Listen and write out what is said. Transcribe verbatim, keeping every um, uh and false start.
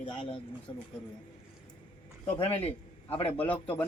હાલ હું શરૂ કરું એમ. તો ફેમિલી, આપણે બ્લોગ તો.